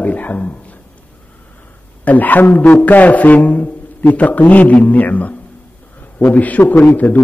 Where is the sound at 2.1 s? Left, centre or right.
Left.